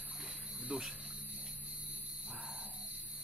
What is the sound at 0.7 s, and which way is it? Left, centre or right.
Speech, right.